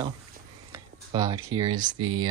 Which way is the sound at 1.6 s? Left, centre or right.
Centre.